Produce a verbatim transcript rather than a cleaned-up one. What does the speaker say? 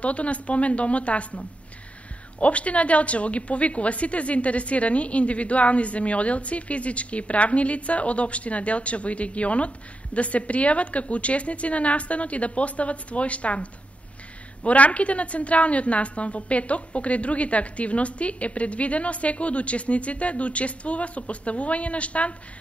Платото на спомен домот Асном. Општина Делчево ги повикува сите заинтересирани индивидуални земјоделци, физички и правни лица од Општина Делчево и регионот да се пријават како учесници на настанот и да постават свој штанд. Во рамките на централниот настан во петок, покрај другите активности, е предвидено секој од учесниците да учествува со поставување на штанд.